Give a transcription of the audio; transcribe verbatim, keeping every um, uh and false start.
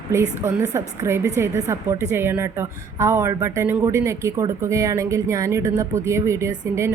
Please ഒന്ന് subscribe ചെയ്ത് support ചെയ്യണം കേട്ടോ. ആ ഓൾ ബട്ടണും കൂടി നെക്കി കൊടുക്കുകയാണെങ്കിൽ ഞാനിടുന്ന പുതിയ വീഡിയോസിന്റെ.